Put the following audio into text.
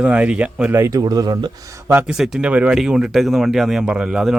ആയിരിക്കാം. ഒരു ലൈറ്റ് കൊടുത്തിട്ടുണ്ട്. ബാക്കി സെറ്റിന്റെ പരിപാടിക്ക് കൊണ്ടിട്ടേക്കുന്ന വണ്ടിയാണെന്ന് ഞാൻ പറഞ്ഞല്ലോ. അതിന്.